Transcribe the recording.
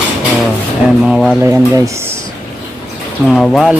Oh, ayan, mga wala yan guys. Mga wala.